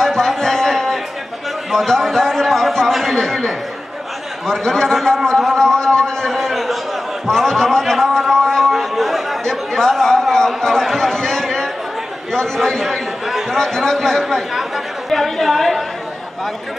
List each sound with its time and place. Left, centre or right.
0.0 s a sound: centre
0.4 s music: centre
1.7 s a man's voice: centre
8.3 s a sound: centre
9.4 s chatter: centre
12.5 s a man's voice: centre